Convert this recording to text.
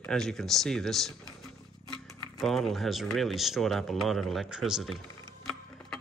As you can see, this bottle has really stored up a lot of electricity.